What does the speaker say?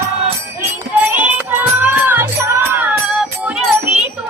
हीच एक आशा पुरवी.